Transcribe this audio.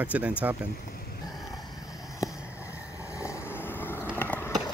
Accidents happen.